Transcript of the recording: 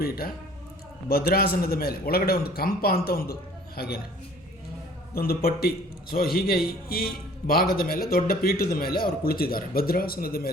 ಪೀಠ ಭದ್ರಾಸನದ ಮೇಲೆ ಒಳಗಡೆ ಒಂದು ಕಂಪ ಅಂತ ಒಂದು ಹಾಗೇನೆ ಒಂದು ಪಟ್ಟಿ. ಸೊ ಹೀಗೆ ಈ ಭಾಗದ ಮೇಲೆ ದೊಡ್ಡ ಪೀಠದ ಮೇಲೆ ಅವರು ಕುಳಿತಿದ್ದಾರೆ ಭದ್ರಾಸನದ ಮೇಲೆ.